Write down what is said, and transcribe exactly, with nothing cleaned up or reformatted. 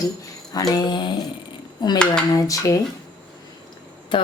અને ઉમેરવાના છે.